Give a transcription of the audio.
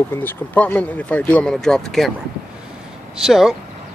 Open this compartment, and if I do, I'm going to drop the camera. So,